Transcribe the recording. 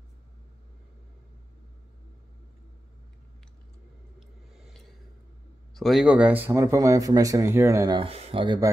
So there you go, guys. I'm gonna put my information in here, and then I'll get back.